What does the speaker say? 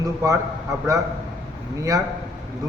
Park, Habra, near.